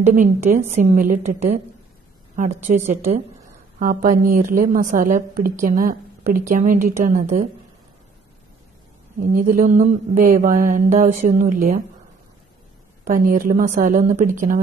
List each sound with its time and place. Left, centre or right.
0.1 s mantra: right
3.8 s speech: right
4.2 s mantra: right
9.2 s mantra: right
13.0 s mantra: right